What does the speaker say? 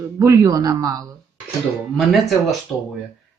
Бульйона мало. Чудово. Мене це влаштовує.